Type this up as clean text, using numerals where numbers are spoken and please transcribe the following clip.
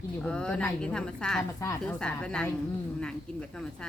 กินอยู่ เออ นั่งกินธรรมชาติ ธรรมชาติ ถือสาดไปนั่ง นั่งกินแบบธรรมชา